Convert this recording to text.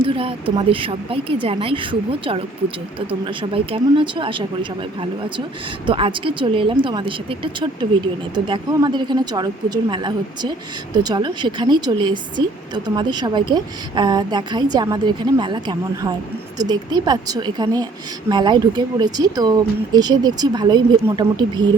বন্ধুরা, তোমাদের সবাইকে জানাই শুভ চড়ক পুজো। তো তোমরা সবাই কেমন আছো? আশা করি সবাই ভালো আছো। তো আজকে চলে এলাম তোমাদের সাথে একটা ছোট্ট ভিডিও নিয়ে। তো দেখো, আমাদের এখানে চড়ক পুজোর মেলা হচ্ছে, তো চলো সেখানেই চলে এসেছি। তো তোমাদের সবাইকে দেখাই যে আমাদের এখানে মেলা কেমন হয়। তো দেখতেই পাচ্ছ এখানে মেলায় ঢুকে পড়েছি। তো এসে দেখছি ভালোই মোটামুটি ভিড়।